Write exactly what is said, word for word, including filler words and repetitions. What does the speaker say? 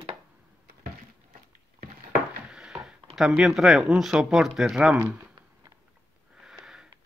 También trae un soporte RAM.